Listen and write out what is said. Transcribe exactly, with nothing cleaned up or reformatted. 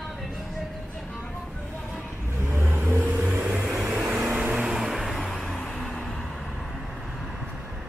(no speech)